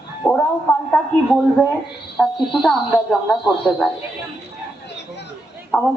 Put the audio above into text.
ওরাও পাল্টা কি বলবে তার কিছুটা আন্দাজ আমরা করতে পারি। আমাদের।